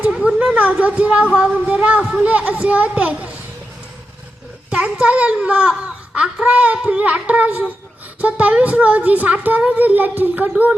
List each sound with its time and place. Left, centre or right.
0.5 s speech: right
4.7 s speech: right